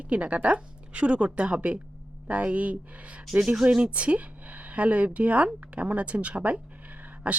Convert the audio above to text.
কেনাকাটা শুরু করতে হবে, তাই রেডি হয়ে নিচ্ছি। হ্যালো এভরিওয়ান, কেমন আছেন সবাই? আশা